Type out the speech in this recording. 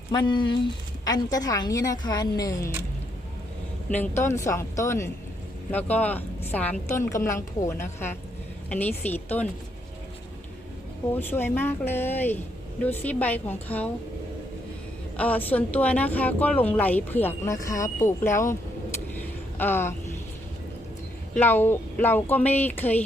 มัน อันกระถางนี้นะคะหนึ่งต้นสองต้น แล้วก็สามต้นกำลังโผล่นะคะ อันนี้สี่ต้น โหสวยมากเลย ดูซิใบของเขา ส่วนตัวนะคะก็หลงไหลเผือกนะคะ ปลูกแล้ว เราก็ไม่เคย